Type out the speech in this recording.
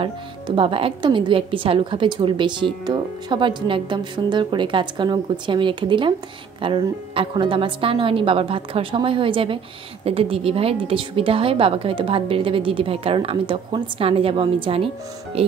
তো বাবা একদমই দু এক পিস আলু খাবে, ঝোল বেশি। তো সবার জন্য একদম সুন্দর করে কাজকর্ম গুছিয়ে আমি রেখে দিলাম, কারণ এখনও তো আমার স্নান হয়নি, বাবার ভাত খাওয়ার সময় হয়ে যাবে, যাতে দিদিভাইয়ের দিতে সুবিধা হয়। বাবাকে হয়তো ভাত বেড়ে দেবে দিদিভাই, কারণ আমি তখন স্নানে যাবো আমি জানি। এই।